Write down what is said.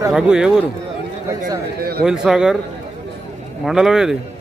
రఘు, ఏ ఊరు? కోయిల్ సాగర్. మండలం ఏది?